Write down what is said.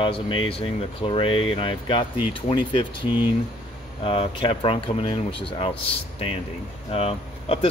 Is amazing, the Claret, and I've got the 2015 Cab Franc coming in, which is outstanding. Up this